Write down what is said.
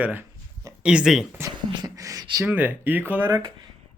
Göre. İzleyin. Şimdi ilk olarak.